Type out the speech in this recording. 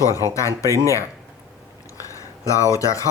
ส่วนของการปริ้นเนี่ย เราจะเข้า